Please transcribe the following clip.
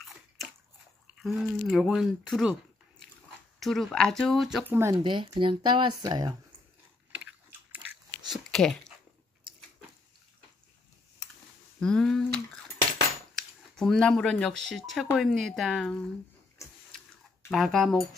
요건 두릅. 두릅 아주 조그만데 그냥 따왔어요. 숙회. 봄나물은 역시 최고입니다. 마가목.